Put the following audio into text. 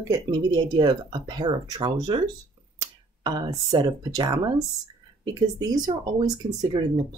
Look at maybe the idea of a pair of trousers, a set of pajamas, because these are always considered in the